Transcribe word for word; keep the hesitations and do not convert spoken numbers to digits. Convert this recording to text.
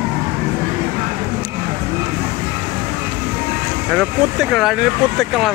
এটা প্রত্যেকটা রাইডের প্রত্যেকটা।